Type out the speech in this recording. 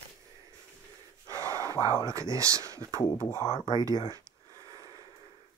Wow, look at this, the portable heart radio.